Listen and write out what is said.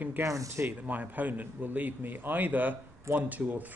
Can guarantee that my opponent will leave me either 1, 2 or